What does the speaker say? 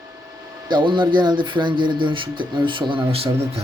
Ya onlar genelde fren geri dönüşüm teknolojisi olan araçlarda.